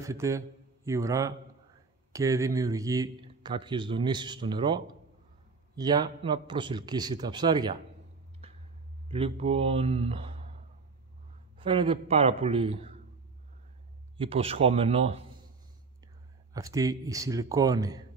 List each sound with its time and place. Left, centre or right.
0.0 s speech: centre
9.1 s speech: centre
11.5 s speech: centre
14.1 s a man's voice: centre
16.5 s speech: centre